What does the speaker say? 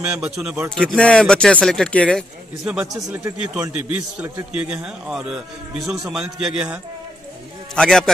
में बच्चों ने बढ़ चढ़ के भाग लिया। कितने बच्चे सेलेक्टेड किए गए? इसमें बच्चे सिलेक्टेड किए 20 सेलेक्टेड किए गए हैं और 20 को सम्मानित किया गया है। आगे आपका।